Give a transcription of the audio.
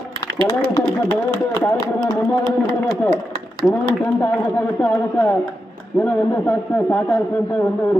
ಎಲ್ಲರೂ ಸ್ವಲ್ಪ ದಯವಿಟ್ಟು ಕಾರ್ಯಕ್ರಮ ಮುಂಭಾಗದಲ್ಲಿ ಬರಬೇಕು. ಇನ್ನೊಂದು ಟೆಂಟ್ ಆಗ್ಬೇಕಾಗಿತ್ತು, ಅದಕ್ಕೆ ಏನೋ ಒಂದೇ ಸಾಕಾಗ್ತದೆ ಅಂತ ಒಂದೇ.